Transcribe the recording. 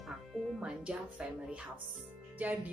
Paku Manja Family House. Jadi